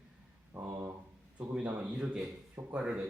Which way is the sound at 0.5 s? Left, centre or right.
Right.